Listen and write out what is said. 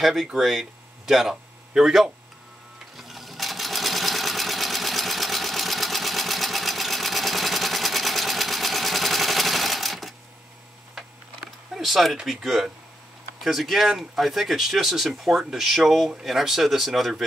Heavy grade denim. Here we go. I decided to be good because, again, I think it's just as important to show, and I've said this in other videos,